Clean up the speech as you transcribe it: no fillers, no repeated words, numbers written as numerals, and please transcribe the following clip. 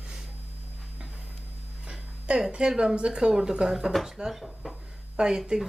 Evet, helvamızı kavurduk arkadaşlar. Gayet de güzel.